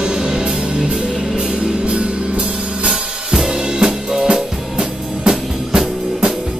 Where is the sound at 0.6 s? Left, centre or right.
Right.